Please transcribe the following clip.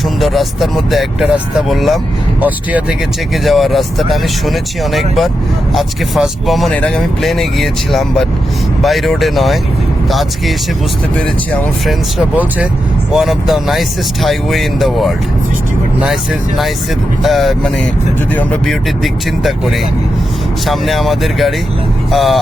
সুন্দর রাস্তার মধ্যে একটা রাস্তা বললাম, অস্ট্রিয়া থেকে চেকে যাওয়ার রাস্তাটা আমি শুনেছি অনেকবার। আজকে ফার্স্ট ভ্রমণ, এর আগে আমি প্লেনে গিয়েছিলাম, বাট বাই রোডে নয়। তো আজকে এসে বুঝতে পেরেছি, আমার ফ্রেন্ডসরা বলছে one of the nicest highway in the world. Nicest মানে যদি আমরা বিউটির দিক চিন্তা করি। সামনে আমাদের গাড়ি।